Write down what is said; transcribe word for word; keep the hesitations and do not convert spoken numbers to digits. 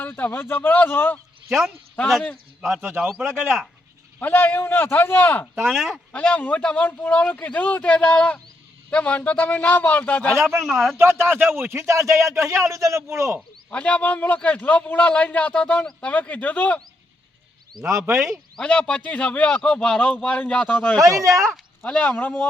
તમે જબરા છો. કેમ? તાણે. બહાર તો જવું પડે કે લ્યા. અલ્યા એવું ના થાય ને. તાણે? અલ્યા હું તમને પૂરાનું કીધું તે દાડા, તે મને તો તમે ના પાડતા હતા. અલ્યા પણ મારે તો તાર છે, ઓછી તાર છે યાર, તો આલુ તને પૂળો? અલ્યા પણ પેલો કેટલો પૂળા લઈને જતો હતો ને, તમે કીધું તું. ના ભાઈ. અલ્યા પચીસ હવે આખો ભારો ઉપાડીને જતો હતો એ તો. કઈ લ્યા? અલ્યા હમણાં હું.